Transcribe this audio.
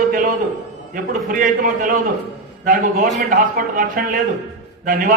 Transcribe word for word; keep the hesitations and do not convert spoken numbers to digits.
తెలియదు, ఎప్పుడు ఫ్రీ అవుతామో తెలియదు. దానికి గవర్నమెంట్ హాస్పిటల్ రక్షణ లేదు. దాని.